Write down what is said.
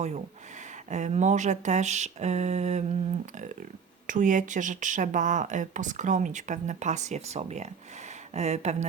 Może też czujecie, że trzeba poskromić pewne pasje w sobie, pewne